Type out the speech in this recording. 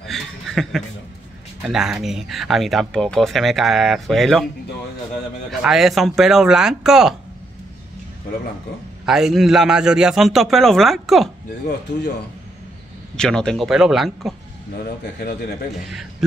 Nah, a mí tampoco se me cae al suelo. No, ya medio cara. A ver, son pelos blancos. ¿Pelo blanco? Ay, la mayoría son todos pelos blancos. Yo digo los tuyos. Yo no tengo pelo blanco. No, no, que es que no tiene pelo.